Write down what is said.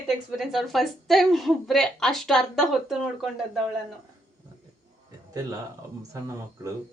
Experience? ಅವಳು first time ಒಬ್ಬರೇ ಅಷ್ಟು ಅರ್ಧ ಹೊತ್ತು ನೋಡ್ಕೊಂಡದ್ದು ಅವಳನ್ನು. ಎಂತೆಲ್ಲ ಸಣ್ಣ ಮಕ್ಕಳು.